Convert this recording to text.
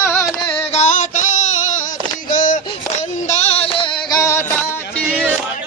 घाटाची ग, बंधाले घाटाची.